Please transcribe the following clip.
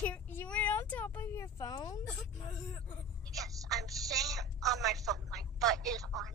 You were on top of your phone? Yes, I'm sitting on my phone. My butt is on.